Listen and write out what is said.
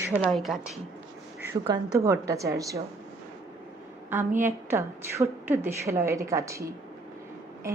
দেশলাই কাঠি, সুকান্ত ভট্টাচার্য। আমি একটা ছোট্ট দেশলাইয়ের কাঠি।